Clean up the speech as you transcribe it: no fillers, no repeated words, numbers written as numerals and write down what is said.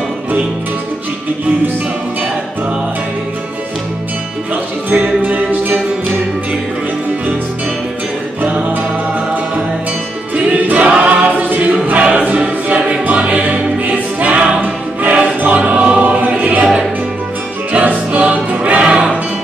Waitress, she could use some advice. Well, she's privileged to live here in this paradise. Two jobs, two houses, everyone in this town has one or the other. Just look around.